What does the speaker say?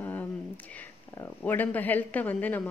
உடம்பு ஹெல்த்தை வந்து நம்ம.